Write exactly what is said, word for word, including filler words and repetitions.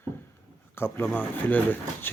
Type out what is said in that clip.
Kaplama fileli.